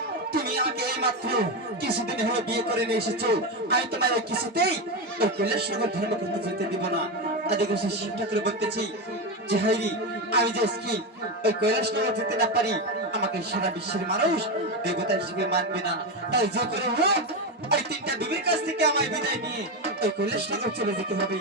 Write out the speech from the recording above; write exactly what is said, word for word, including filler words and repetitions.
তুমি আমাকে এই মাত্র কিছুদিন হলো বিয়ে করে নিয়ে এসেছো, আমি তোমায় ওই কিছুতেই ওই কৈলাসনগর ধর্ম করতে যেতে দিব না। তাদেরকে সে শিব ঠাকুর বলতেছি যে হাইরি, আমি যে আজকে ওই কৈলাসনগর যেতে না পারি, আমাকে সারা বিশ্বের মানুষ দেবতা হিসেবে মানবে না। তাই যে করে হোক ওই তিনটা বিবির কাছ থেকে আমায় বিদায় নিয়ে ওই কৈলাসনগর চলে যেতে হবে।